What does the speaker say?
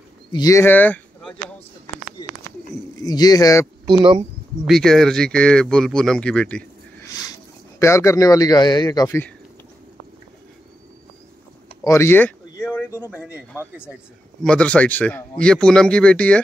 ये है राजा हाउस ये है पूनम, बीके जी के बुल पूनम की बेटी। प्यार करने वाली गाय है ये काफी। और ये और ये दोनों बहनें हैं माँ के साइड से, मदर साइड से। ये पूनम की बेटी है।